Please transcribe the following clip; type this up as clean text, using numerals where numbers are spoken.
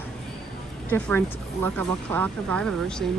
Different look of a clock if I've ever seen.